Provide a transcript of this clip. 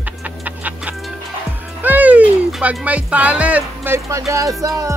Hey, pag may talent, may pag-asa.